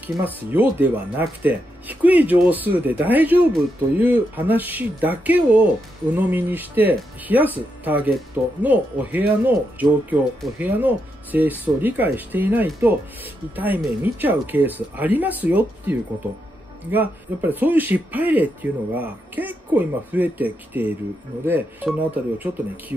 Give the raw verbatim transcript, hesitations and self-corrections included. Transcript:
きますよではなくて、低い畳数で大丈夫という話だけを鵜呑みにして、冷やすターゲットのお部屋の状況、お部屋の性質を理解していないと、痛い目見ちゃうケースありますよっていうことが、やっぱりそういう失敗例っていうのが結構今増えてきているので、そのあたりをちょっとね、気